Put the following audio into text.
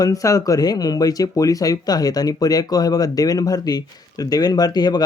फणसाळकर हे मुंबईचे पोलीस आयुक्त आहेत. आणि पर्याय क आहे बघा देवेन भारती. तर देवेन भारती हे बघा.